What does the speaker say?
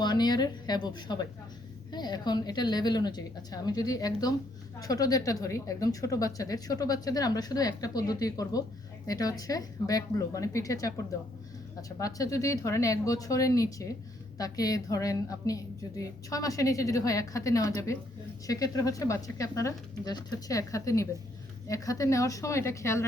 1 ইয়ারের অ্যাবভ সবাই। হ্যাঁ, এখন এটা লেভেল অনুযায়ী। আচ্ছা, আমি যদি একদম ছোটদেরটা ধরি, একদম ছোট বাচ্চাদের আমরা শুধু একটা পদ্ধতি করব, এটা হচ্ছে ব্যাক ব্লো, মানে পিঠে চাপড় দেওয়া। আচ্ছা, বাচ্চা যদি ধরেন 1 বছরের নিচে, তাকে ধরেন আপনি যদি 6 মাসের নিচে যদি হয় এক হাতে নেওয়া যাবে, সেক্ষেত্রে হচ্ছে বাচ্চাকে আপনারা জাস্ট হচ্ছে এক হাতে নেবেন। এক হাতে নেওয়ার সময় এটা খেয়াল।